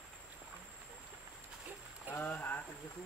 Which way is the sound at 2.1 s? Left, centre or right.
Left.